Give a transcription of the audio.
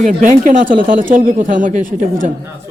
ব্যাংকে না চলে তাহলে চলবে কোথায়, আমাকে সেটা বুঝান।